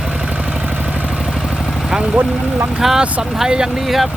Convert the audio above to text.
ข้างบนหลังคาสันไทยอย่างดีครับ